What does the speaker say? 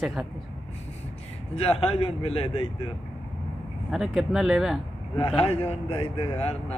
खातिर? जहाँ जोन मिले दे दो। अरे कितना लेवे? जहाँ जोन दे दो यार।